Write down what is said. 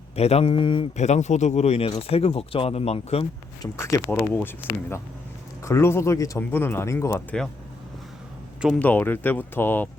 배당 소득으로 인해서 세금 걱정하는 만큼 좀 크게 벌어보고 싶습니다. 근로소득이 전부는 아닌 것 같아요. 좀 더 어릴 때부터.